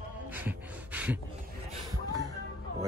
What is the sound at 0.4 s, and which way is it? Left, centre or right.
Gasp, centre.